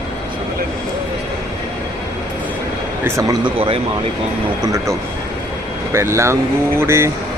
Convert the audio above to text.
നമ്മളിന്ന് കുറേ മാളിപ്പോൾ നോക്കുന്നുണ്ട് കേട്ടോ. അപ്പം എല്ലാം കൂടി.